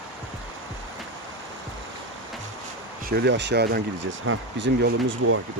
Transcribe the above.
Şöyle aşağıdan gideceğiz. Ha, bizim yolumuz bu arkadaşlar.